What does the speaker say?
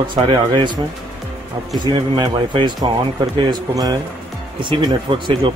सारे आ गए इसमें। आप किसी में भी मैं वाईफाई इसको ऑन करके इसको मैं किसी भी नेटवर्क से जो।